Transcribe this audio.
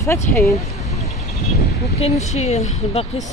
فاتحين، وكاين شي الباقي.